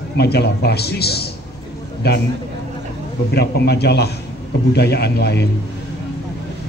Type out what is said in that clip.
Majalah Basis, dan beberapa majalah kebudayaan lain.